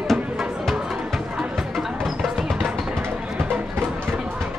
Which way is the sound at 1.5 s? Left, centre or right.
Centre.